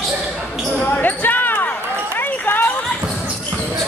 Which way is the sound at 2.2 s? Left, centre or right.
Left.